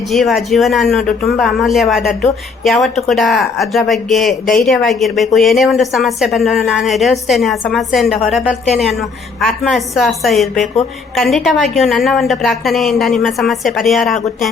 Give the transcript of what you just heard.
ಜೀವನ ಅನ್ನೋದು ತುಂಬ ಅಮೂಲ್ಯವಾದದ್ದು. ಯಾವತ್ತೂ ಕೂಡ ಅದರ ಬಗ್ಗೆ ಧೈರ್ಯವಾಗಿರಬೇಕು. ಏನೇ ಒಂದು ಸಮಸ್ಯೆ ಬಂದರೂ ನಾನು ಎದುರಿಸ್ತೇನೆ, ಆ ಸಮಸ್ಯೆಯಿಂದ ಹೊರಬರ್ತೇನೆ ಅನ್ನುವ ಆತ್ಮವಿಶ್ವಾಸ ಇರಬೇಕು. ಖಂಡಿತವಾಗಿಯೂ ನನ್ನ ಒಂದು ಪ್ರಾರ್ಥನೆಯಿಂದ ನಿಮ್ಮ ಸಮಸ್ಯೆ ಪರಿಹಾರ ಆಗುತ್ತೆ.